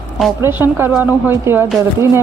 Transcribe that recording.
Operation કરવાનું હોય તેવા દર્દીને.